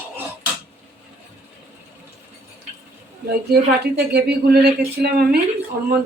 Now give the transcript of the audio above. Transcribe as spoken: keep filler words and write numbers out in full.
ওই যে বাটিতে গ্রেভি গুলে রেখেছিলাম আমি, ওর মধ্যে।